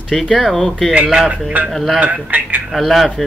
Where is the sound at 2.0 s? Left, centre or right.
Right.